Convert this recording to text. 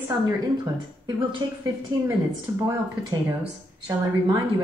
On your input, it will take 15 minutes to boil potatoes. Shall I remind you?